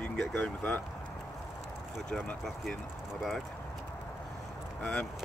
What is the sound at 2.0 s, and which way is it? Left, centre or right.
Speech, centre.